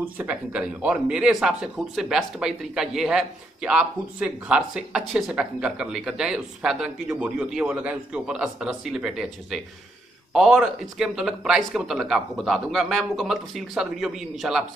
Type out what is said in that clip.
खुद से पैकिंग करें। और मेरे हिसाब से खुद से बेस्ट बाई तरीका ये है कि आप खुद से घर से अच्छे से पैकिंग कर कर लेकर जाएं। उस सफ़ेद रंग की जो बोरी होती है वो लगाएं, उसके ऊपर रस्सी लपेटें अच्छे से। और इसके मतलब प्राइस के मतलब आपको बता दूंगा मैं मुकम्मल तफसील के साथ वीडियो भी इंशाल्लाह।